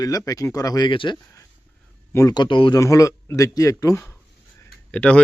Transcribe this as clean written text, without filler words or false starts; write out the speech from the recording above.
Packing করা হয়ে গেছে। মূল কত ওজন হলো দেখি একটু। এটা।